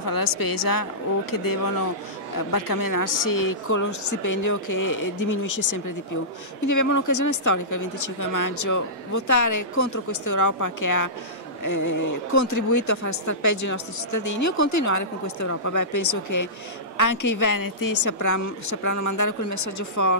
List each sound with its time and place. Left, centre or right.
0.0 s a woman's voice: left
3.7 s a woman's voice: left
18.0 s a woman's voice: left